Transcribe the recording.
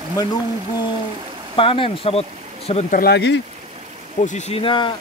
Menunggu panen sebentar lagi. Posisinya.